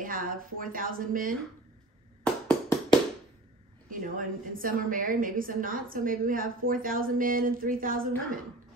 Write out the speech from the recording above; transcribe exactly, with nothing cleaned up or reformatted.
Have four thousand men, you know, and, and some are married, maybe some not. So maybe we have four thousand men and three thousand women.